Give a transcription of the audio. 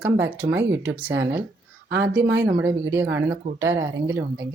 Welcome back to my YouTube channel. ആദ്യമായി നമ്മുടെ video കാണുന്ന കൂട്ടുകാരാരെങ്കിലും ഉണ്ടെങ്കിൽ